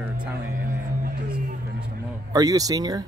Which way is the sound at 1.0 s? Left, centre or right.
Right.